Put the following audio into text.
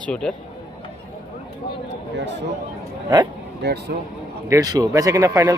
ওটার? 150। হ্যাঁ? 150। 150। বেচা কিনা ফাইনাল?